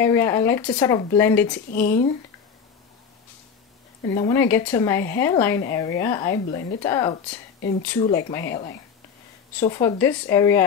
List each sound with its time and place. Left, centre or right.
0.0 s speech: centre
1.7 s speech: left
4.1 s speech: centre
8.3 s speech: centre